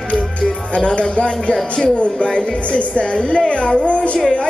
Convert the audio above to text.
Another ganja tune by Sister Leah Roger.